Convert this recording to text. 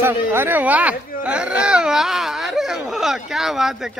अरे वाह, अरे वाह, अरे वाह, क्या बात है।